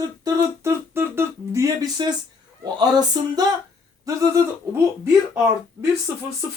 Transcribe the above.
dır dır dır dır dır diye bir ses o arasında dır dır dır, bu 1 art 1 0 0.